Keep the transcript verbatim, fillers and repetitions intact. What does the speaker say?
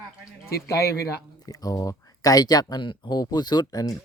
ทิศไกลพี่ละ โอ้ไกลจากอันโหผู้สุดอัน